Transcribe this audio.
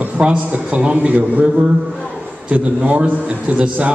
Across the Columbia River to the north and to the south.